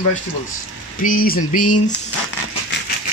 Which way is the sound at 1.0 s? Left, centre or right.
Left.